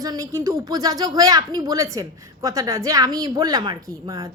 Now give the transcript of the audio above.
নেই, কিন্তু উপযাচক হয়ে আপনি বলেছেন কথাটা, যে আমি বললাম আর কি।